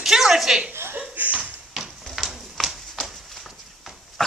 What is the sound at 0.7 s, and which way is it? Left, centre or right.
Chuckle, right.